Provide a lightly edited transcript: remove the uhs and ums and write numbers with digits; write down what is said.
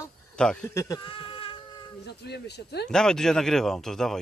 Tak. Nie zatrujemy się tym? Dawaj, ja nagrywam, to dawaj.